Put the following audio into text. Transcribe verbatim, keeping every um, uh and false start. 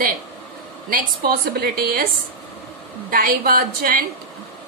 Then next possibility is divergent.